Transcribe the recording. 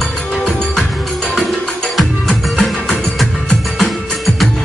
(no speech)